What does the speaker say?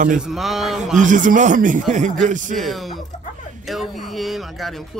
Just mom. You just mommy. Good shit. LVN, I got employed.